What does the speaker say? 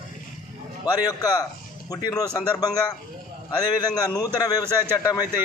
వారి యొక్క పుట్టినరోజు సందర్భంగా, అదేవిధంగా నూతన వ్యవసాయ చట్టం అయితే.